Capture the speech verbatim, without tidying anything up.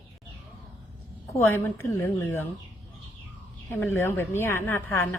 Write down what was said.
คั่วให้มันขึ้นเหลืองๆ ให้มันเหลืองแบบนี้น่าทานนะ